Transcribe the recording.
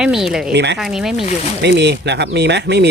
ไม่มีเลย มีไหม ทางนี้ไม่มียุงเลย ไม่มีนะครับ มีไหมไม่มี